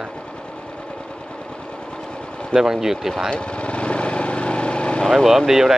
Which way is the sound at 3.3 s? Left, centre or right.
Left.